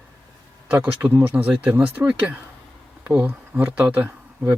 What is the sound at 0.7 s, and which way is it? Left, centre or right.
Speech, centre.